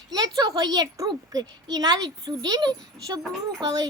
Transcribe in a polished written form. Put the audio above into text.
Для цього є трубки і навіть судини, щоб рухали.